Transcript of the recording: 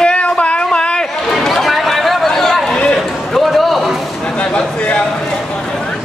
เอาใหม่เอาใหม่ เอาใหม่ใหม่ไม่ต้องไปดูดู